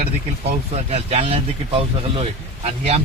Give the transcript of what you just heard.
देखील पाऊस, जालन्यात देखील पाऊस आलोय आणि हे.